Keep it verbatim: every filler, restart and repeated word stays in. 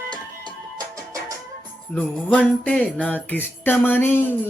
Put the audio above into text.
నువ్వంటే నాకిష్టమని.